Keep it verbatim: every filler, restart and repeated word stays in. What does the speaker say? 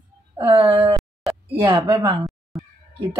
Uh, ya memang kita.